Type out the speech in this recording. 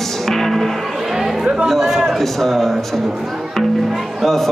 Là, va falloir que ça bouge. Là, va.